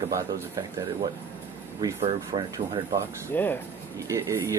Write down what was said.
About those, the fact that it what refurbed for $200. Yeah.